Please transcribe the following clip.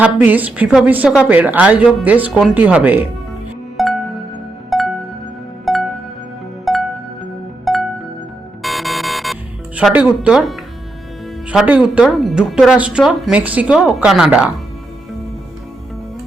26 FIFA বিশ্বকাপের আয়োজক দেশ কোনটি হবে? সঠিক উত্তর যুক্তরাষ্ট্র, মেক্সিকো ও কানাডা।